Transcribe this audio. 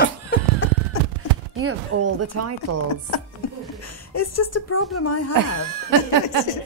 You have all the titles. It's just a problem I have.